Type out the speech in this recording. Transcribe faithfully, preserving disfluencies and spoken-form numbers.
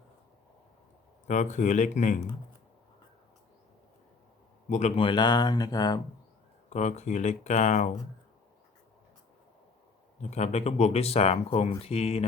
ก็คือเลขหนึ่ง บวกหลักหน่วยล่างนะครับ ก็คือเลขเก้า นะครับแล้วก็บวกด้วยสามคงที่นะ